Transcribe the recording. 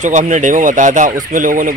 को हमने डेमो बताया था, उसमें लोगों ने।